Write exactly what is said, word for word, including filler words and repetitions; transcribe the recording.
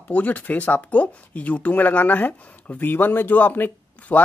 Opposite face आपको you to में लगाना है। We one में जो आपने।